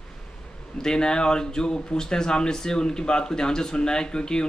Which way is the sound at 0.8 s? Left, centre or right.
Centre.